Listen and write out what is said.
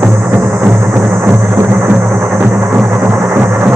(no speech)